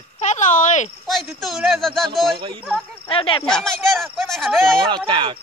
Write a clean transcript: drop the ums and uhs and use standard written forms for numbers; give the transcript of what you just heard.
Hết rồi. Quay từ từ lên dần dần thôi. Em đẹp nhỉ? Quay mạnh lên, quay mạnh hẳn lên. Nó là cả.